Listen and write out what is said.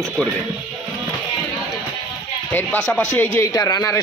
করবে। এর পাশাপাশি এই যে এইটা রানারের।